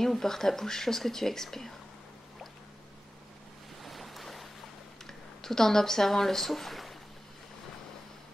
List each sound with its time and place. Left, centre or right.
0.0 s speech: centre
3.8 s waves: centre
5.0 s speech: centre